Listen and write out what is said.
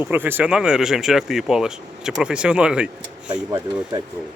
Професіональний режим, чи як ти її палиш? Чи професіональний? Та їбать, ви опять пробуй.